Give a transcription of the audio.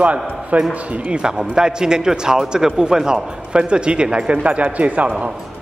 段分期预防。我们在今天就朝这个部分分这几点来跟大家介绍了。